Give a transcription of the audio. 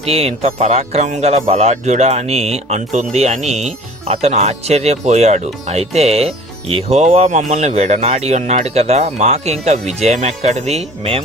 ఇంత పరాక్రమం గల బలాఢ్యుడా అని అంటుంది అని అతను ఆశ్చర్యపోయాడు. అయితే యెహోవా మమ్మల్ని విడనాడి ఉన్నాడు కదా, మాకు ఇంకా విజయం ఎక్కడిది? మేము